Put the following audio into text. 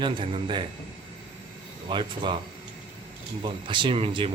1년 됐는데 와이프가 한번 받침인지.